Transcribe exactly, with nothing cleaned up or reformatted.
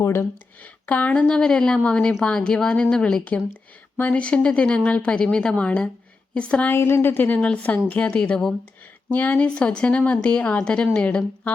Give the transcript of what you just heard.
കൂടും. കാണുന്നവരെല്ലാം അവനെ ഭാഗ്യവാനെന്ന് വിളിക്കും. മനുഷ്യന്റെ ദിനങ്ങൾ പരിമിതമാണ്, ഇസ്രായേലിന്റെ ദിനങ്ങൾ സംഖ്യാതീതവും. ജ്ഞാനി സ്വജനമധ്യേ ആദരം നേടും.